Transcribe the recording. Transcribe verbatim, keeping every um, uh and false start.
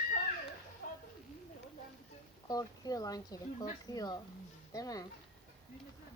Korkuyor lan kedi, korkuyor. Değil mi?